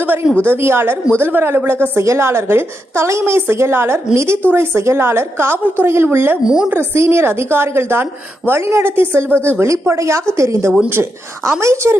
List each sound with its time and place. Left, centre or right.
0.4 s a woman's voice: right
6.4 s a woman's voice: centre
6.7 s a woman's voice: right